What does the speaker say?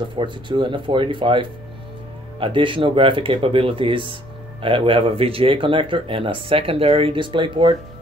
A 42 and a 485. Additional graphic capabilities, we have a VGA connector and a secondary DisplayPort.